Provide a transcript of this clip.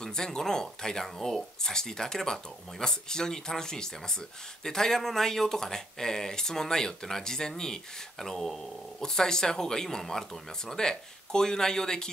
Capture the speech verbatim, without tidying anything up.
ぷんぜん後の対談をさせていただければと思います。非常に楽しみにしています。で、対談の内容とかね、えー、質問内容っていうのは事前にあのお伝えした方がいいものもあると思いますので、こういう内容で聞い